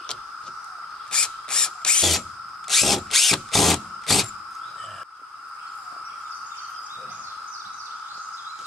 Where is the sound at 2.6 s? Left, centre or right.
Centre.